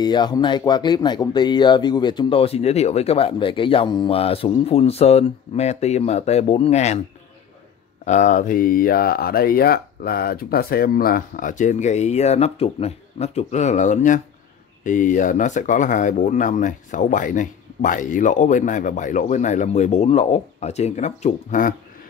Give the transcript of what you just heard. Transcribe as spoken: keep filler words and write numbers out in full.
Thì hôm nay qua clip này, công ty Vigo Việt chúng tôi xin giới thiệu với các bạn về cái dòng súng phun sơn Meti em tê bốn ngàn. À, thì ở đây á, là chúng ta xem là ở trên cái nắp chụp này, nắp chụp rất là lớn nhá. Thì nó sẽ có là hai, bốn, năm này, sáu, bảy này, bảy lỗ bên này và bảy lỗ bên này là mười bốn lỗ ở trên cái nắp chụp ha.